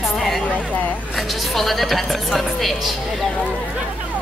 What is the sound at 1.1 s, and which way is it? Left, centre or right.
A woman's voice, centre.